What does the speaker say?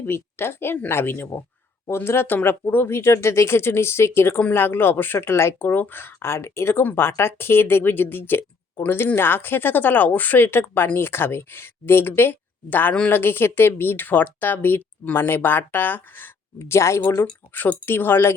বিটটাকে নামিয়ে নেবো। বন্ধুরা, তোমরা পুরো ভিডিওটা দেখেছো নিশ্চয়ই, কীরকম লাগলো অবশ্যই একটা লাইক করো। আর এরকম বাটা খেয়ে দেখবে, যদি কোনো দিন না খেয়ে থাকো তাহলে অবশ্যই এটা বানিয়ে খাবে, দেখবে দারুণ লাগে খেতে। বিট ভর্তা, বিট মানে বাটা, যাই বলুন, সত্যিই ভালো লাগে।